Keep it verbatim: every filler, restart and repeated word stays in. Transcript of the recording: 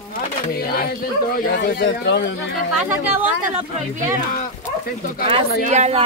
Ya se centró, ya se centró, mi amigo. Lo que pasa es que a vos te lo prohibieron. Así a la...